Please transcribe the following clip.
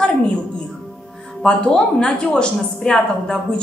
Кормил их. Потом надежно спрятал добычу.